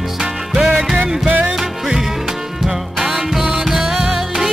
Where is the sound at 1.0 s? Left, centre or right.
Right.